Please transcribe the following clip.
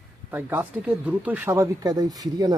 তাই গাছটিকে দ্রুতই স্বাভাবিক কায়দায় ফিরিয়ে আনার।